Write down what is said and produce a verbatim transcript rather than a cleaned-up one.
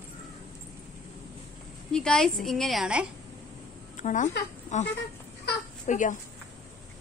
ഈ ഗൈസ് ഇങ്ങനെയാണേ. ആണോ? ആ, പൊയ്ക്കോ.